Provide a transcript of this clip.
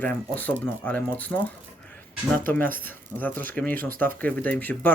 Grałem osobno, ale mocno. Natomiast za troszkę mniejszą stawkę wydaje mi się bardzo.